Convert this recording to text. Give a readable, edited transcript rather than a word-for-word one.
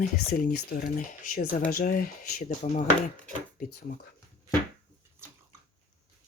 Сильні сторони. Що заважає, що допомагає. Підсумок.